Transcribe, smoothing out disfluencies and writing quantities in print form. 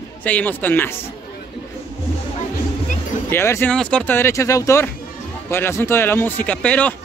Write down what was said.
Seguimos con más. Y a ver si no nos corta derechos de autor por el asunto de la música, pero.